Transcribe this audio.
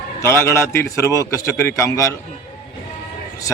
तळागाळातील सर्व कष्टकरी कामगार.